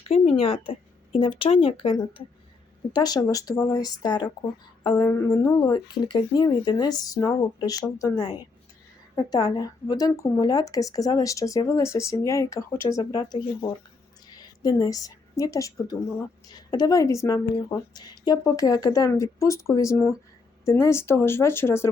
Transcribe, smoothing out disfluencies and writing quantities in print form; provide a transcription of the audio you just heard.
Міняти і навчання кинути. Наташа влаштувала істерику, але минуло кілька днів, і Денис знову прийшов до неї. Наталя, в будинку малятки сказали, що з'явилася сім'я, яка хоче забрати Єгорка. Денис, я теж подумала. А давай візьмемо його. Я поки академвідпустку візьму. Денис того ж вечора зробив.